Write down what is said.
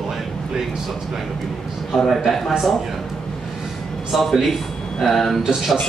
While playing such kind of innings? How do I back myself? Yeah. Self-belief, just trust.